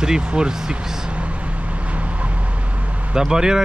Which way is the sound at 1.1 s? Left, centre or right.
Right.